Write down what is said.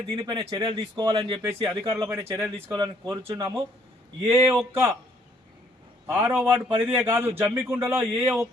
దీనిపైన చర్యలు తీసుకోవాలని చెప్పేసి అధికారులపైన చర్యలు తీసుకోవాలని కోరుచున్నాము. ఏ ఒక్క 6వ వార్డు పరిధియే కాదు, జమ్మికుంటలో ఏ ఒక్క